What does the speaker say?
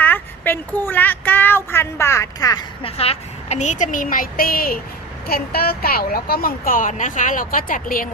เป็นคู่ละ 9,000 บาทค่ะนะคะ อันนี้จะมีไมตี้แคนเตอร์เก่าแล้วก็มังกรนะคะ เราก็จัดเรียง